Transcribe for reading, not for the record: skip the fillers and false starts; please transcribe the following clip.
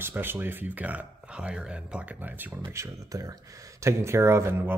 Especially if you've got higher end pocket knives, you want to make sure that they're taken care of and well